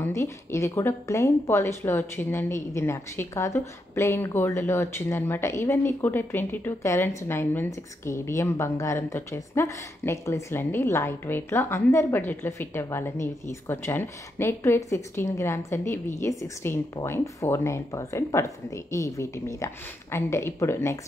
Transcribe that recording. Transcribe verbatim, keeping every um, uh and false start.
ఉంది. ఇది కూడా ప్లెయిన్ పాలిష్లో వచ్చిందండి. ఇది నక్షి కాదు, ప్లెయిన్ గోల్డ్లో వచ్చిందనమాట. ఇవన్నీ కూడా twenty two carats nine one six K D M బంగారంతో చేసిన నెక్లెస్లు అండి. లైట్ వెయిట్లో అందరి బడ్జెట్లో ఫిట్ అవ్వాలని ఇవి తీసుకొచ్చాను. Net weight sixteen grams అండి. V A sixteen point four nine percent పడుతుంది ఈ వీటి మీద. అండ్ ఇప్పుడు నెక్స్ట్.